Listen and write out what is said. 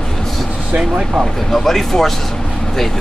It's the same like politics. Because nobody forces them, they do.